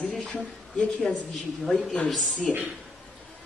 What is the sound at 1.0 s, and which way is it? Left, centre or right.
Speech, centre.